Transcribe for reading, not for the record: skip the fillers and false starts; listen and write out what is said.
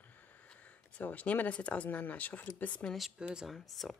So, ich nehme das jetzt auseinander. Ich hoffe, du bist mir nicht böse. So.